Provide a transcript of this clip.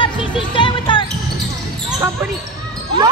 Cece, stay with her. Company.